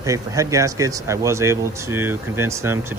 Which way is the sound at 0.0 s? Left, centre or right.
Centre.